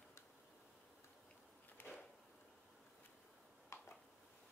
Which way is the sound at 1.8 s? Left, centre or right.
Left.